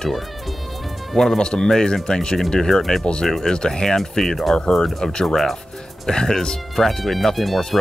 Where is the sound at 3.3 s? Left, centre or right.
Centre.